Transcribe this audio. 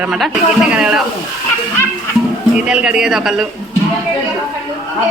అనమాట. గిన్నె కడగడం, గిన్నెలు కడిగేది ఒకళ్ళు.